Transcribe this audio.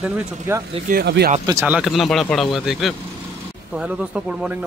दिन भी छुप गया। देखिए अभी हाथ पे छाला कितना बड़ा पड़ा हुआ है, देख रहे हो। तो हेलो दोस्तों, गुड मॉर्निंग।